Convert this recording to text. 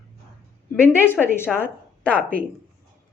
Bindeshwari Shah, Tapi.